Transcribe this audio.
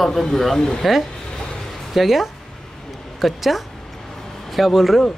है क्या? क्या कच्चा क्या बोल रहे हो?